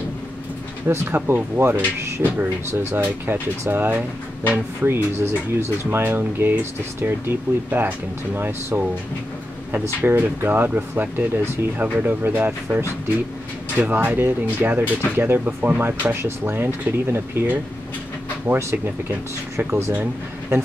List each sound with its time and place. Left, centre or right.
0.8 s speech: right
10.0 s speech: right
13.7 s speech: right
18.6 s speech: right